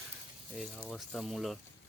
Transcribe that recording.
এই অবস্থা মূলোর।